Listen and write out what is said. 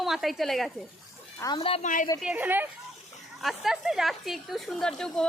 মাথায় চলে গেছে। আমরা মায়ের বেটি এখানে আস্তে আস্তে যাচ্ছি, একটু সৌন্দর্য উপভোগ।